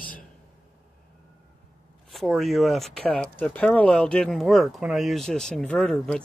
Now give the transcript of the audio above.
4UF cap. The parallel didn't work when I used this inverter, but